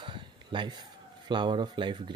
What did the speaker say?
Life, flower of life green.